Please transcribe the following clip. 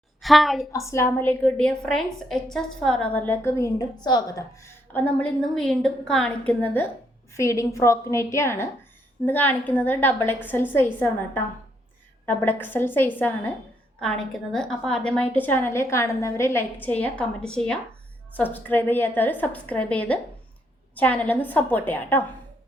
Hi, അസ്സലാമു അലൈക്കും dear friends, HS four അവറിലേക്ക് വീണ്ടും സ്വാഗതം. അപ്പോൾ നമ്മൾ ഇന്നും വീണ്ടും കാണിക്കുന്നത് ഫീഡിങ് ഫ്രോക്ക് നൈറ്റിയാണ്. ഇന്ന് കാണിക്കുന്നത് XXL സൈസാണ് കേട്ടോ. XXL സൈസാണ് കാണിക്കുന്നത്. അപ്പോൾ ആദ്യമായിട്ട് ചാനൽ കാണുന്നവർ ലൈക്ക് ചെയ്യുക, കമൻറ്റ് ചെയ്യുക, സബ്സ്ക്രൈബ് ചെയ്യാത്തവർ സബ്സ്ക്രൈബ് ചെയ്ത് ചാനലൊന്ന് സപ്പോർട്ട് ചെയ്യാം കേട്ടോ.